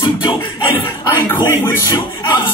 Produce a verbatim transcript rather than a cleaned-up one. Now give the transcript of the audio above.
You do. And if I ain't cool with you, I'll just.